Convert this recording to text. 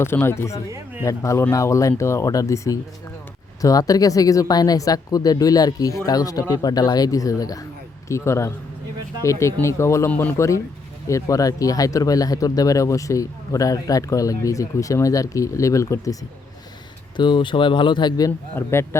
আলোচনা হইতেছে, ব্যাট ভালো না, অনলাইন তো অর্ডার দিছি। তো হাতের কাছে কিছু পাই নাই, চাক্কু দিয়ে ডুইলে আর কি কাগজটা পেপারটা লাগাই দিছে জায়গা, কি করার, এই টেকনিক অবলম্বন করি। এরপর আর কি হাইতর পাইলে হাইতর দেবার অবশ্যই ওটা টাইট করা লাগবে। এই যে ঘুষে মাঝে আর কি লেবেল করতেছি। তো সবাই ভালো থাকবেন। আর ব্যাটটা।